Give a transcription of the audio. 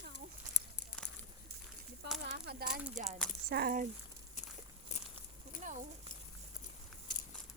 Di pa ako nakakadaan dyan. Saan? Wala oh.